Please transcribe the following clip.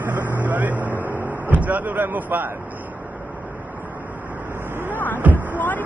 Vabbè, ce la dovremmo fare. No, anche fuori.